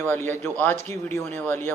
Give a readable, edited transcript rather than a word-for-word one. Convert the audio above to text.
वाली है, जो आज की वीडियो होने वाली है।